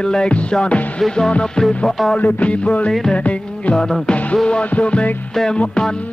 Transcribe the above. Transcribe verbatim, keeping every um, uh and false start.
Election. We gonna play for all the people in England who want to make them.